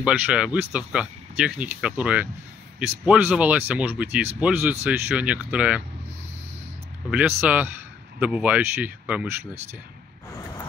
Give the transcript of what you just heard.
Большая выставка техники, которая использовалась, а может быть и используется еще некоторая, в лесодобывающей промышленности.